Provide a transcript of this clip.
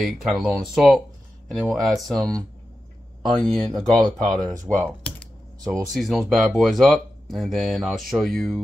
Kind of low on the salt, and then we'll add some onion, a garlic powder as well. So we'll season those bad boys up, and then I'll show you.